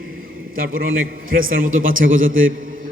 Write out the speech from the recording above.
তারপর অনেক ফ্রেশার মতো বাচ্চা গজাতে।